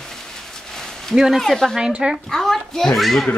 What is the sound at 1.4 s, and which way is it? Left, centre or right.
Speech, centre.